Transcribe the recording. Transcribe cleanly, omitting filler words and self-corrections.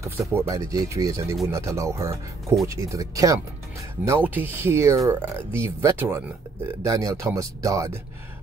Of support by the JTRH, and they would not allow her coach into the camp. Now to hear the veteran Daniel Thomas Dodd.